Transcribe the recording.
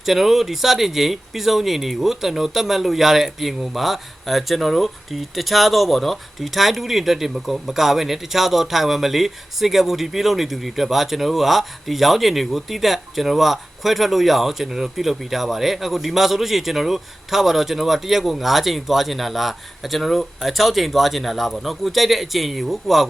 ကျွန်တော်တို့ဒီစတင်ချိန်ပြီးဆုံးချိန်တွေကိုကျွန်တော်သတ်မှတ်လို့ရတဲ့အပြင်ကိုမှကျွန်တော်တို့ဒီတခြားသောပေါ့နော်ဒီ Thai tour တွေအတွက်တင်မကဘဲနဲ့တခြားသောထိုင်ဝမ်မလေးစင်ကာပူဒီပြုလုပ်နေသူတွေအတွက်ပါကျွန်တော်တို့ကဒီရောင်းချိန်တွေကိုသီးသန့်ကျွန်တော်တို့ကခွဲထွက်လို့ရအောင်ကျွန်တော်တို့ပြုလုပ်ပေးထားပါတယ်အခုဒီမှာဆိုလို့ရှိရင်ကျွန်တော်တို့ထားပါတော့ကျွန်တော်တို့ကတရက်ကို5ချိန်သွားချင်တာလားကျွန်တော်တို့6ချိန်သွားချင်တာလားပေါ့နော်ကိုကြိုက်တဲ့အချိန်ကြီးကိုကိုက။